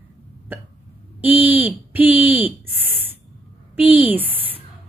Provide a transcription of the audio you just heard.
P E P S, peace.